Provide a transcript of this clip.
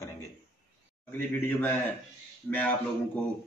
करेंगे। अगली वीडियो में मैं आप लोगों को।